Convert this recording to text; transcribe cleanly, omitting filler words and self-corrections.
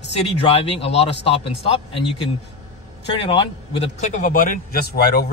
City driving, a lot of stop and stop, and you can turn it on with a click of a button just right over.